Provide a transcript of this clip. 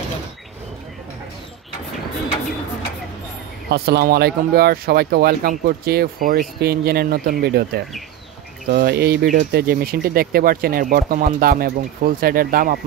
আসসালামু আলাইকুম ভিউয়ার, সবাইকে welcome করছি 4 স্পি ইঞ্জিনের নতুন ভিডিওতে। তো এই ভিডিওতে যে মেশিনটি দেখতে পাচ্ছেন এর বর্তমান দাম এবং ফুল সাইডের দাম।